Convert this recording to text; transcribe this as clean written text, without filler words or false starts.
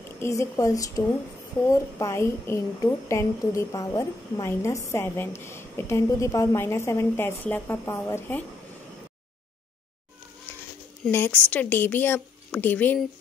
Is equals to 4 pi into 10 to the power -7। 10 to the power -7 tesla का power है। Next dB, आप dB.